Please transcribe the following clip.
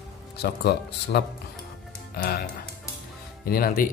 Sogok slep. Nah, ini nanti